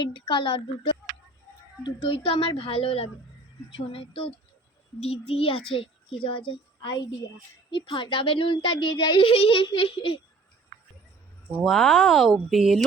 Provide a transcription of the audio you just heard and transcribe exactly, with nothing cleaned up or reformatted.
Red colour দুটো দুটোই তো আমার ভালো লাগে। পিছনে তো দিদি আছে, কি দেওয়া যায় আইডিয়া, এই ফাটা বেলুনটা দিয়ে যাই। Wow, balloon.